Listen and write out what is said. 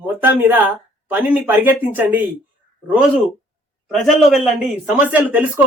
మొత్తం మీద పనిని పరిగెత్తించండి. రోజు ప్రజల్లో వెళ్ళండి, సమస్యలు తెలుసుకో.